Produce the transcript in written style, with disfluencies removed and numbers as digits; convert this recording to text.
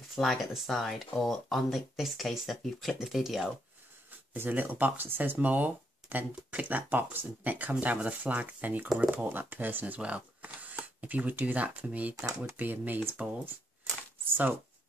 Flag at the side, or on this case, if you click the video, there's a little box that says more, then click that box and it come down with a flag, then you can report that person as well. If you would do that for me, that would be amazeballs. So